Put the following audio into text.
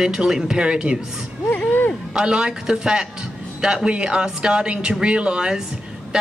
Imperatives. I like the fact that we are starting to realise